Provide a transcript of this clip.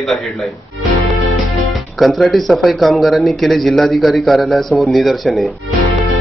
एकदा हेडलाईन. कंत्राटी सफाई कामगारांनी केले जिल्हाधिकारी कार्यालयासमोर निदर्शने.